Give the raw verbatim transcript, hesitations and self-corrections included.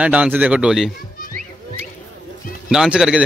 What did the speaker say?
Dance देखो डोली dance करके।